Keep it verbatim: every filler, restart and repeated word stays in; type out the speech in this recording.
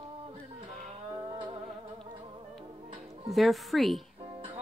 They're free.